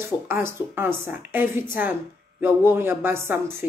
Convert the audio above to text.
For us to answer every time you are worrying about something.